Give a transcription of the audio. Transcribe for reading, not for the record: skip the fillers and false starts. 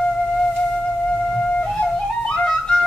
(no speech)